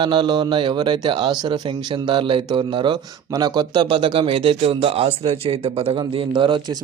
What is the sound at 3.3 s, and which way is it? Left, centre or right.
Speech, right.